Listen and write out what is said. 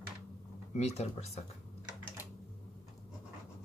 meter per second.